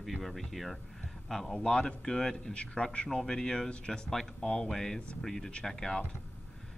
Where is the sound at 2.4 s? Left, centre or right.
Left.